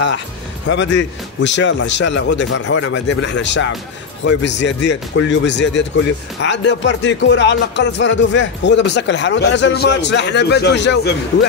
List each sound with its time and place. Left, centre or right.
0.7 s speech: left